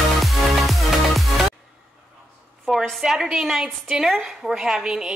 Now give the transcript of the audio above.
For Saturday night's dinner, we're having a